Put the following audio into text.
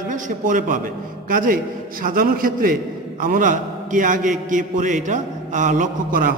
সে পরে পাবে। কাজেই সাজানোর ক্ষেত্রে আমরা কে আগে কে পরে এটা লক্ষ্য করা।